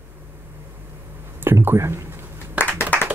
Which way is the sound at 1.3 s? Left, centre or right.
Right.